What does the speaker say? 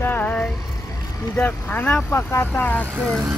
है, इधर खाना पकाता आके।